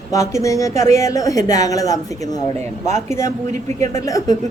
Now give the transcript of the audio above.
ബാക്കി നിങ്ങൾക്കറിയാലോ, എന്റെ ആങ്ങളെ താമസിക്കുന്നത് അവിടെയാണ്. ബാക്കി ഞാൻ പൂരിപ്പിക്കണ്ടല്ലോ.